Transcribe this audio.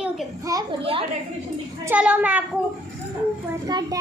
है बढ़िया। चलो मैं आपको ऊपर का।